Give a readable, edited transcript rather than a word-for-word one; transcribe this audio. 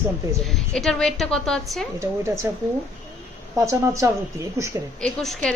পেয়ে যাবেন। এটার ওয়েটটা কত আছে? এটা ওয়েট আছে আপু 5 আনা 4 রতি, 21 ক্যারেট। 21।